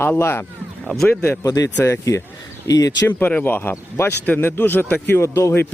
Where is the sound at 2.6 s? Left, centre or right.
Left.